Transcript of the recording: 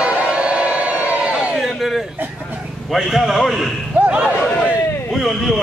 Kazi iendelee. Waitara oye! Huyo ndio.